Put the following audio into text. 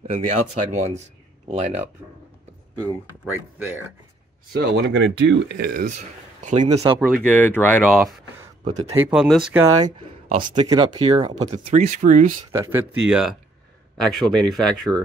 And the outside ones line up, boom, right there. So what I'm gonna do is clean this up really good, dry it off, put the tape on this guy. I'll stick it up here. I'll put the three screws that fit the actual manufacturer.